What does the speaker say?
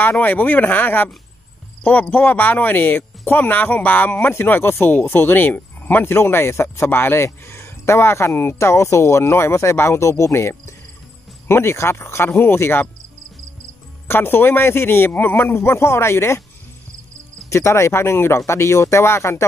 น้อยบ่มีปัญหาครับ เพราะว่าบาน้อยนี่ ความหนาของบามันสิน้อยกว่าโซ่ โซ่ตัวนี้ มันสิลงได้สบายเลย แต่ว่าคันเจ้าเอาโซ่น้อยมาใส่บาของตัวปุ๊บนี่ มันสิขัดฮูสิครับ คันโซ่ใหม่ๆ สินี่ มันพอเอาได้อยู่เด้ สิตัดได้พักหนึ่งอยู่ดอก ตัดดีอยู่ แต่ว่าคันเจ้า